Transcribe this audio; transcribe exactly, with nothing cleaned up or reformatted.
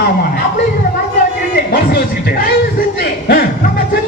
அப்படிங்கிற மனசுல வச்சுக்கிட்டு மனசுல வச்சுக்கிட்டு தயவு செஞ்சு நம்ம.